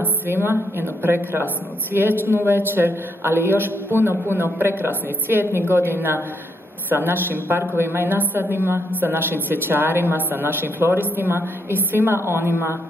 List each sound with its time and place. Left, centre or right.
0.3 s a woman's voice: right
1.4 s a woman's voice: right
4.1 s a woman's voice: right
6.9 s a woman's voice: right
12.3 s speech: right